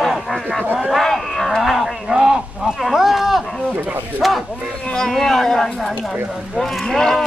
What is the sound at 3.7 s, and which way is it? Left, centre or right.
Speech, right.